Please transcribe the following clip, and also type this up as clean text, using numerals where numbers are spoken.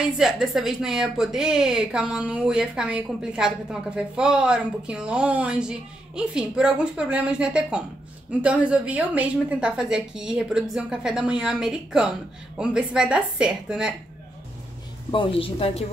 Mas dessa vez não ia poder, com a Manu ia ficar meio complicado pra tomar café fora, um pouquinho longe. Enfim, por alguns problemas não ia ter como. Então eu resolvi eu mesma tentar fazer aqui e reproduzir um café da manhã americano. Vamos ver se vai dar certo, né? Bom, gente, então aqui eu